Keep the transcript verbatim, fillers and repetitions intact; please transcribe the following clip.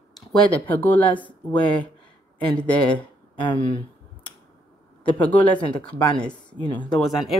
Where the pergolas were and the um the pergolas and the cabanas, you know, there was an area.